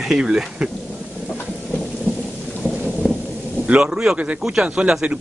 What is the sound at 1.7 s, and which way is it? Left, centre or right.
Thunder, centre.